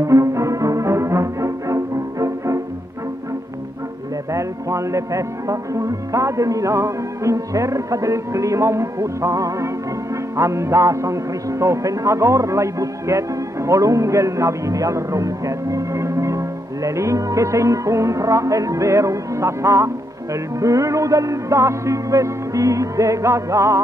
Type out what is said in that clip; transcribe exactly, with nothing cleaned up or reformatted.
L'è bel quand l'è festa sul Ca de Milan, in cerca del clima un po' san. Andà San Cristofen a Gorla i Buschet o longh el Navili al Ronchet. L'è lì che se incontra el vero Sasà, el bulo del dassi vestì de gagà.